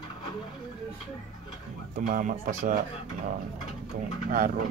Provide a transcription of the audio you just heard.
Tumama pa sa itong arrow.